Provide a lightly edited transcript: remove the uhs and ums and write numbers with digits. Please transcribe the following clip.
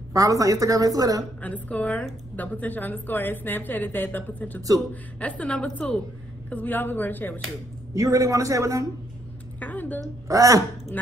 Follow us on Instagram and Twitter. Underscore, the potential underscore, and Snapchat is at the potential 2. That's the number 2. Because we always want to share with you. You really want to share with them? Kinda.